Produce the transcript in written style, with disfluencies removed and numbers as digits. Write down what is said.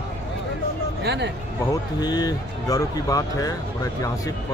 बहुत ही गर्व की बात है और ऐतिहासिक।